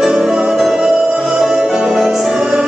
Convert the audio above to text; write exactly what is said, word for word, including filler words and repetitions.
(no speech)